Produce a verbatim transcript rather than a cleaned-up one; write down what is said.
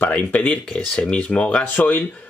para impedir que ese mismo gasoil